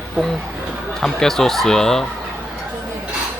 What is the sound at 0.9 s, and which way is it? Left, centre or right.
Speech, centre.